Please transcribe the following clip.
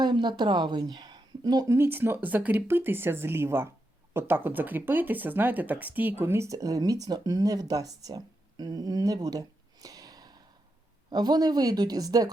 На травень. Ну, міцно закріпитися зліва, отак от закріпитися, знаєте, так стійко, міцно не вдасться. Не буде. Вони вийдуть з.